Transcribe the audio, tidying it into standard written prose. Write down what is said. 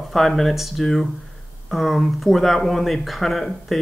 5 minutes to do. For that one, they